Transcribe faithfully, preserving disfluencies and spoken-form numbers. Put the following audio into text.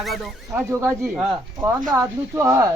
તો. હા જોગાજી. હા. ઓન તો આજનું ચો હા.